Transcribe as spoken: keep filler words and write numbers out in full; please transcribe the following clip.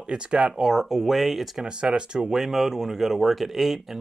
It's got our away. It's gonna set us to away mode when we go to work at eight and